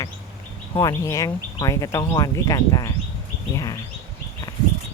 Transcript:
ร้อนแรงหอยก็ต้องร้อนคือกันจ้านี่ค่ะ